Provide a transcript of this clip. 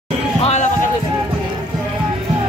Oh, la.